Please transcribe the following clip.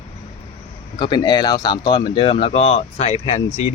ก็เป็นแอร์ราว3ตอนเหมือนเดิม แล้วก็ใส่แผ่นซี